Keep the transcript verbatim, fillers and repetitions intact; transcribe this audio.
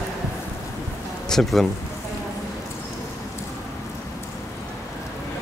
Sem problema.